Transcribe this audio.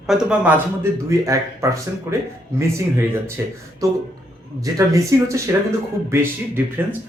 হয়তো বা মাঝে মধ্যে 2-1% করে মিসিং হয়ে যাচ্ছে। তো যেটা মিসিং হচ্ছে সেটা কিন্তু খুব বেশি ডিফারেন্স।